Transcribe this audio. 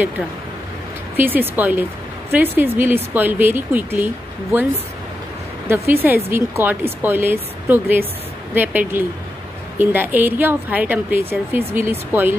Fish spoilage. Fresh fish will spoil very quickly. Once the fish has been caught, spoilage progress rapidly. In the area of high temperature, fish will spoil.